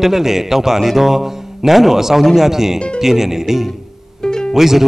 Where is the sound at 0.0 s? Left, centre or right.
Centre.